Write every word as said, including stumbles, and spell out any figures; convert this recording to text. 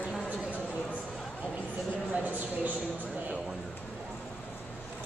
Concert tickets at exhibitor registration today. I wonder.